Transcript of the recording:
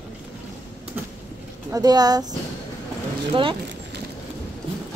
Adios. Boleh?